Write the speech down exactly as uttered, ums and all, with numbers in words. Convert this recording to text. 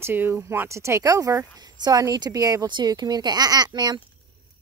To want to take over, so I need to be able to communicate. Uh-uh, ma'am.